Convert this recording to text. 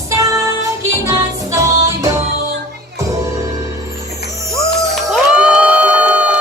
싹이 났어요.